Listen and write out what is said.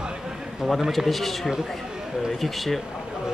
Normalde maça 5 kişi çıkıyorduk. 2 kişi.